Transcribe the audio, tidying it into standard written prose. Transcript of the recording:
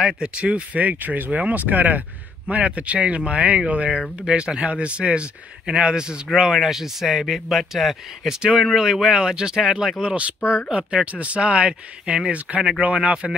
Right, the two fig trees. We almost gotta, might have to change my angle there based on how this is and how this is growing, I should say. But it's doing really well. It just had like a little spurt up there to the side and is kind of growing off in